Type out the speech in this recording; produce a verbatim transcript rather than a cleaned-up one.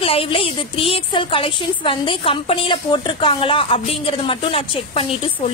லைவ்ல இது three XL collections வந்து கம்பெனில போட்டிருக்காங்களா அப்படிங்கறது மட்டும் நான் செக் பண்ணிட்டு சொல்லி.